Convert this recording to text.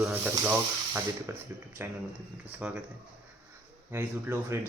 Another blog. Aditya Khadse YouTube चॅनलमध्ये तुमचं स्वागत आहे. गाईज, उठलो, फ्रेश.